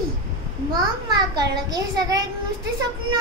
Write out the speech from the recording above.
मग मला कळलं की हे सगळे एक नुसते स्वप्न.